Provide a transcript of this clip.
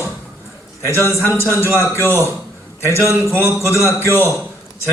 대전 삼천중학교, 대전공업고등학교.